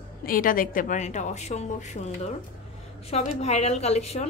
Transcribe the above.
এটা দেখতে পারেন, এটা অসম্ভব সুন্দর, সবই ভাইরাল কালেকশন।